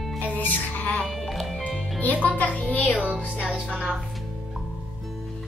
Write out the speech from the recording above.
Het is geheim. Hier komt echt heel snel iets vanaf.